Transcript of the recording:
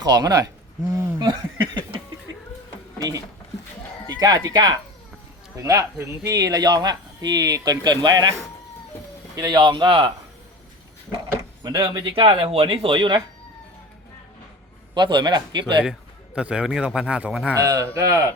ของเขาหน่อย นี่ จิก้าจิก้า ถึงแล้วถึงที่ระยองแล้วที่เกินๆไว้นะ ที่ระยองก็ เหมือนเดิมเป็นจิก้าแต่หัวนี่สวยอยู่นะ ว่าสวยไหมล่ะกิฟเลย สวยดิถ้าสวยกว่านี้ก็ต้อง1,500 2,500 เออ ก็